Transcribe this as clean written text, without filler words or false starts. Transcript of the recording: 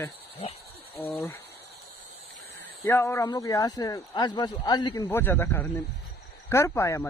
और हम लोग यहाँ से आज बस, आज लेकिन बहुत ज़्यादा कर पाया।